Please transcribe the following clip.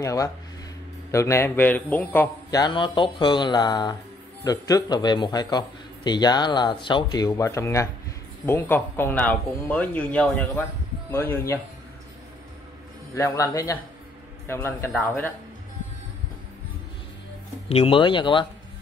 Nha các bác. Đợt này em về được 4 con, giá nó tốt hơn là đợt trước là về 1-2 con, thì giá là 6.300.000 4 con, con nào cũng mới như nhau nha các bác, mới như nhau, leo lăn hết nha, leo lăn cành đào hết á, như mới nha các bác.